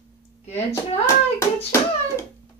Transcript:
Good try, good try.